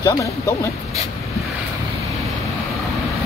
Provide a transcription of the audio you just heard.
ចាំហ្នឹងតុងនេះ។